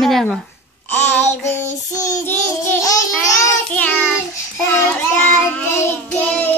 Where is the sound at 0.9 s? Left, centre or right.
Left.